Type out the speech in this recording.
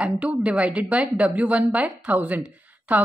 M2 divided by W1 by 1000।